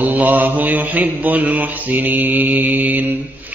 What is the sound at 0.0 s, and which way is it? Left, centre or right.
Mantra, right.